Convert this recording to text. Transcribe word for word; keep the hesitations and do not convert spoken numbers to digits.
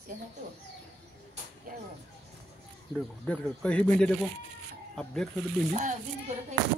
देखो, देख सकते कैसी भिंडी, देखो आप देख सकते भिंडी।